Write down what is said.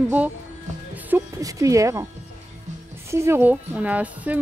Beau soupe plus cuillère, 6 €. On a ce